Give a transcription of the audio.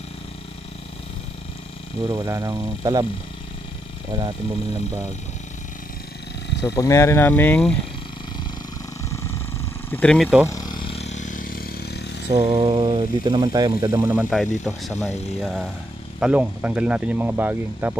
Siguro wala nang talab. Wala natin bumili ng bago. So pag nangyari naming itrim ito, so dito naman tayo, magdadamo naman tayo dito sa may talong. Tanggalin natin yung mga baging. Tapos